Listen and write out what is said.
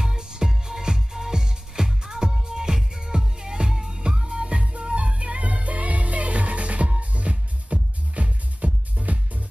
(no speech)